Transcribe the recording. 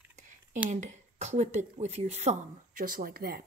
and clip it with your thumb, just like that.